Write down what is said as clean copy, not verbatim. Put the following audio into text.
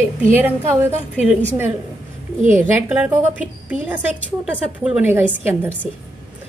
पीले रंग का होगा, फिर इसमें ये रेड कलर का होगा, फिर पीला सा एक छोटा सा फूल बनेगा इसके अंदर से।